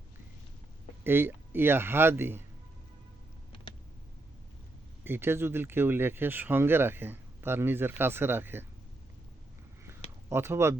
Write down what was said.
এই ইয়া হাদি এটা যদি কেউ লেখে, সঙ্গে রাখে, তার নিজের কাছে রাখে, অথবা।